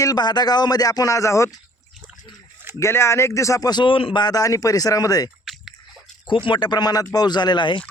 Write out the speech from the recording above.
बहादा गावामध्ये आपण आज आहोत. गेल्या अनेक दिवसापासून बहादा आणि परिसरामध्ये खूप मोठ्या प्रमाणात पाऊस झालेला आहे.